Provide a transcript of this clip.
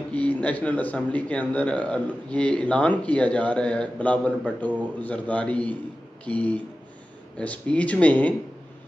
की national assembly के अंदर ये ऐलान किया जा रहा है बिलावल भुट्टो ज़रदारी की स्पीच में।